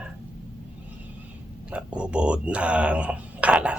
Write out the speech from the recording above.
Na ubod ng kalat.